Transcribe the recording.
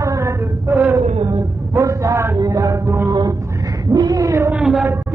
مستعيرة.